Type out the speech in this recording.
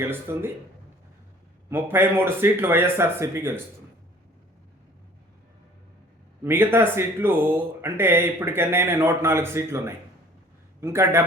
గెలుస్తుంది. 33 సీట్లు వైఎస్ఆర్సీపీ గెలుస్తుంది. మిగతా సీట్లు అంటే ఇప్పటికైనా 104 సీట్లు ఉన్నాయి. ఇంకా.